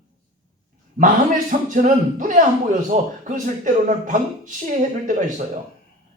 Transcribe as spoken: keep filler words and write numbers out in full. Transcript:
마음의 상처는 눈에 안 보여서 그것을 때로는 방치해 둘 때가 있어요.